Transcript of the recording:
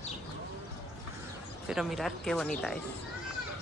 Pero mirad qué bonita es.